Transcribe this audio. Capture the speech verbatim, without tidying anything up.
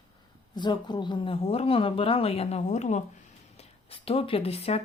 Заокруглене горло. Набирала я на горло сто п'ятдесят.